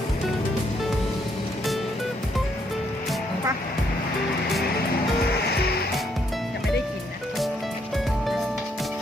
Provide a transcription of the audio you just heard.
ปะ จะไม่ได้กินนะ